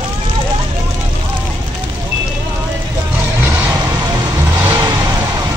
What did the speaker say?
(no speech)